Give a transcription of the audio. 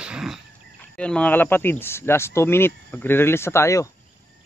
Ayun mga kalapatids, last 2 minutes, magre-release na tayo.